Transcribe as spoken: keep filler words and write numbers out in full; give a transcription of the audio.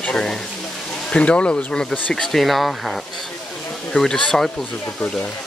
Pindola was one of the sixteen Arhats who were disciples of the Buddha.